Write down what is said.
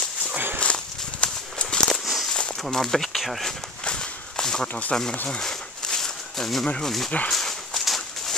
Form av bäck här. Om kartan stämmer. Och sen är det nummer 100.